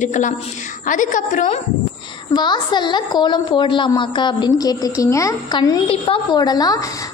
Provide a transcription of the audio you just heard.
இருக்கலாம். அதுக்கப்புறம் வாசலில் கோலம் போடலாமாக்கா அப்படின்னு கேட்டிருக்கீங்க. கண்டிப்பாக போடலாம்.